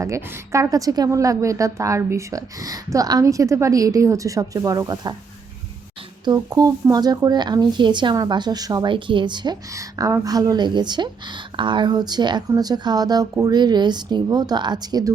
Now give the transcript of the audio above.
লাগে। কার কাছে কেমন লাগবে এটা তার বিষয়। তো আমি খেতে পারি, এটাই হচ্ছে সবচেয়ে বড় কথা। তো খুব মজা করে আমি খেয়েছি, আমার বাসার সবাই খেয়েছে, আমার ভালো লেগেছে। আর হচ্ছে এখন হচ্ছে খাওয়া দাওয়া করে রেস্ট নিব। তো আজকে।